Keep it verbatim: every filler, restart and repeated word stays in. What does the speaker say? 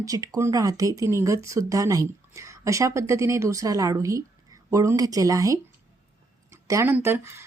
चिटकून राहते, ती निघतसुद्धा नाही. अशा पद्धतीने दुसरा लाडूही वळून घेतलेला आहे. त्यानंतर.